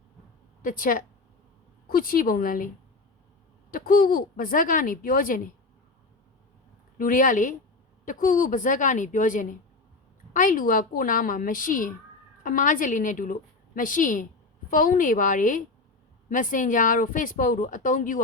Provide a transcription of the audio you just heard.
တစ်ချက်ခုချိပုံစံလေးတခုခုပါးစပ်ကနေပြောချင်တယ်လူတွေကလေတခုခုပါးစပ်ကနေပြောချင်တယ်အဲ့လူကကိုယ့်နားမှာမရှိရင်အမားခြစ်လေးနဲ့တူလို့မရှိရင်ဖုန်းတွေပါတယ် Messenger တို့ Facebook တို့အသုံးပြု။